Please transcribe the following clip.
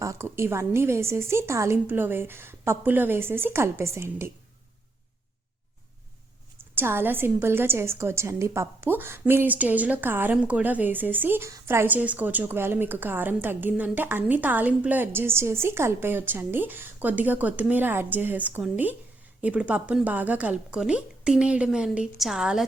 ఆకు ఇవన్నీ వేసేసి తాలింపులో పప్పులో వేసేసి కలిపేసేయండి. చాలా సింపుల్గా చేసుకోవచ్చండి పప్పు. మీరు ఈ స్టేజ్లో కారం కూడా వేసేసి ఫ్రై చేసుకోవచ్చు. ఒకవేళ మీకు కారం తగ్గిందంటే అన్ని తాలింపులో అడ్జస్ట్ చేసి కలిపేయొచ్చండి. కొద్దిగా కొత్తిమీర యాడ్ చేసేసుకోండి. ఇప్పుడు పప్పును బాగా కలుపుకొని తినేయడమే అండి. చాలా.